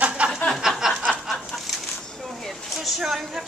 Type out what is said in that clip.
Go ahead. So Cheryl, you have